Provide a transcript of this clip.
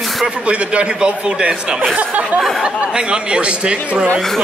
Preferably that don't involve full dance numbers. Hang on. Or stick throwing.